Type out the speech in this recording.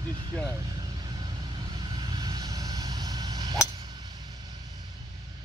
This show.